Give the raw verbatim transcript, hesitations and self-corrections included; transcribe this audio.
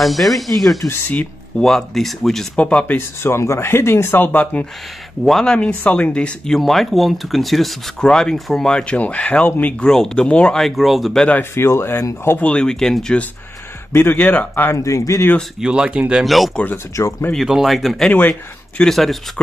I'm very eager to see what this widgets pop-up is, so I'm gonna hit the install button. While I'm installing this, you might want to consider subscribing for my channel. Help me grow. The more I grow, the better I feel, and hopefully we can just be together. I'm doing videos, you liking them. Nope. Of course, that's a joke. Maybe you don't like them. Anyway, if you decide to subscribe,